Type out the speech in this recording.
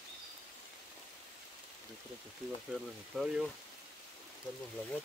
Yo creo que sí va a ser necesario echarnos la bota.